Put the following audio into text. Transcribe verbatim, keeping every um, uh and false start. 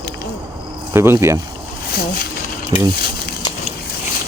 ไปเบิ่งเสียง ไปเบิ่ง